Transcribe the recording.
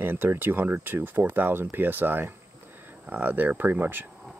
And 3200 to 4000 PSI. They're pretty much